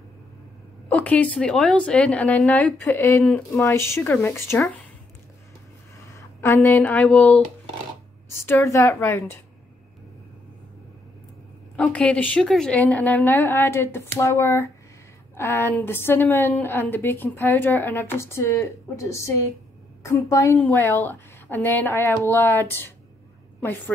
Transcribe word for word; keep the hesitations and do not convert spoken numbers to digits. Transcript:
Okay, so the oil's in, and I now put in my sugar mixture, and then I will stir that round. Okay, the sugar's in, and I've now added the flour and the cinnamon and the baking powder, and I've just to, what did it say, combine well, and then I will add my fruit.